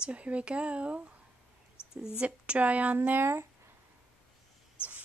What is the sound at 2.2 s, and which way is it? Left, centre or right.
Speech, right.